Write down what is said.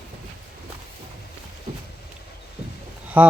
हा.